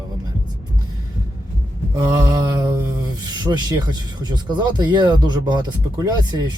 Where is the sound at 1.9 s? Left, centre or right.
Centre.